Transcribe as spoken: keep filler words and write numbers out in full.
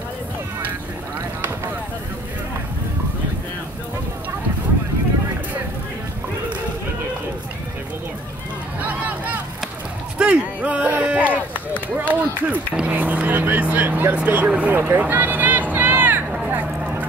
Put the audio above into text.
Steve, right. We're on two. You gotta stay here with me, okay?